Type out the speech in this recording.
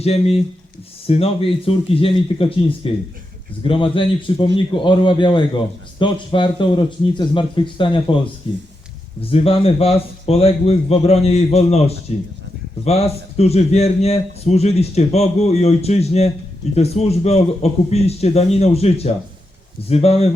Ziemi, synowie i córki ziemi tykocińskiej, zgromadzeni przy pomniku Orła Białego w 104. rocznicę Zmartwychwstania Polski. Wzywamy was, poległych w obronie jej wolności. Was, którzy wiernie służyliście Bogu i Ojczyźnie i tę służbę okupiliście daniną życia. Wzywamy